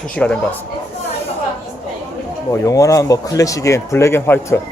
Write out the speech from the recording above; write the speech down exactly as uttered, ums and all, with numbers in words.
출시가 된 것 같습니다. 뭐 영원한 뭐 클래식인 black and white.